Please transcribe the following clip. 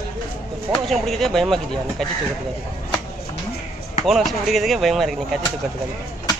Phone வச்சு பிடிக்கிறதே பயமாக்குதியா நீ கத்தி தூக்கிறதுக்கு? அதுக்கு ஃபோனை வச்சு பிடிக்கிறதுக்கே பயமாக இருக்கு நீ கத்தி தூக்கிறதுக்கு. அதுக்கு.